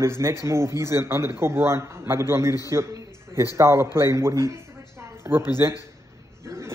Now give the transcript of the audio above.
His next move, he's under the Kobe Bryant, Michael Jordan leadership, his style of play and what he represents.